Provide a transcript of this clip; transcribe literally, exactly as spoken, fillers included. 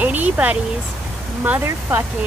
Anybody's motherfucking.